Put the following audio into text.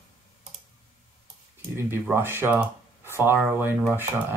Could even be Russia, far away in Russia.